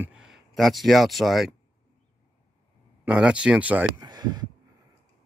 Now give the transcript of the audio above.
That's the outside. No, that's the inside.